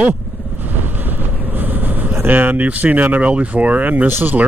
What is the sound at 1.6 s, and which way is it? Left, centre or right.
Vehicle, right.